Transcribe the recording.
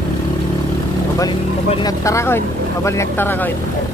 Mabalin nagtarakon. Mabalin nagtarakon.